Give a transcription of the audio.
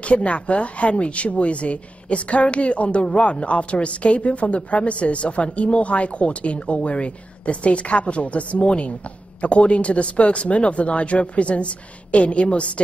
Kidnapper Henry Chibueze is currently on the run after escaping from the premises of an Imo High Court in Owerri, the state capital, this morning. According to the spokesman of the Nigeria prisons in Imo State,